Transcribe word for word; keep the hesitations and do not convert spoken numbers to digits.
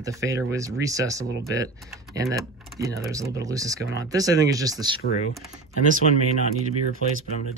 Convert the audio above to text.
The fader was recessed a little bit and that, you know, there's a little bit of looseness going on. This, I think, is just the screw, and this one may not need to be replaced, but I'm gonna